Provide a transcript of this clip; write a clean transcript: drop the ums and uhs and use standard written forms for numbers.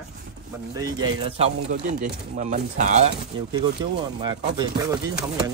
Mình đi về là xong cô chú anh chị, mà mình sợ nhiều khi cô chú mà có việc cái cô chú không nhận.